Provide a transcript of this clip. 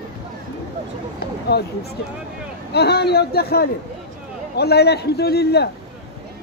مسكين. هاني يا ودي خالد، والله الا الحمد لله.